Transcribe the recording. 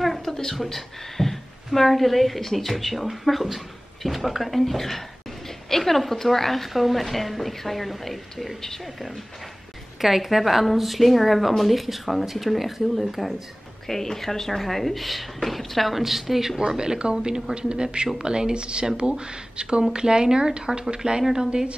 Maar dat is goed. Maar de regen is niet zo chill. Maar goed, fiets pakken en ik ga. Ik ben op kantoor aangekomen en ik ga hier nog even 2 uurtjes werken. Kijk, we hebben aan onze slinger allemaal lichtjes gehangen. Het ziet er nu echt heel leuk uit. Oké, ik ga dus naar huis. Ik heb trouwens deze oorbellen komen binnenkort in de webshop. Alleen dit is de sample. Ze komen kleiner. Het hart wordt kleiner dan dit.